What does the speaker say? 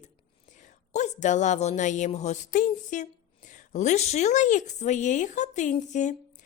Ось дала вона їм гостинці, лишила їх в своєї хатинці.